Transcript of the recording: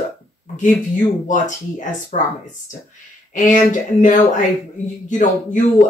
give you what he has promised. And now you know, you